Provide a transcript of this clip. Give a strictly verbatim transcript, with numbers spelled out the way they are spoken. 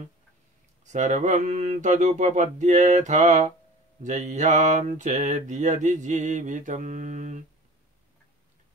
सर्वं तदुपपद्येथ जह्यां चेद्यदि जीवितम्।